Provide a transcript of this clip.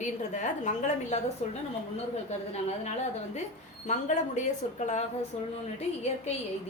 அப்படின்றத அது மங்களம் இல்லாத சொல்னு நம்ம முன்னோர்கள் கருதுனாங்க. அதனால அதை வந்து மங்களமுடைய சொற்களாக சொல்லணும்னுட்டு இயற்கை எய்தி.